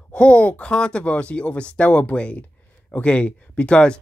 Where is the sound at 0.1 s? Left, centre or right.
Left.